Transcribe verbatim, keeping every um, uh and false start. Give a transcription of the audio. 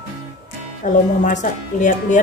Kalau mau masak lihat-lihat.